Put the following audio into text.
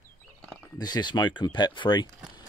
This is smoke and pet free.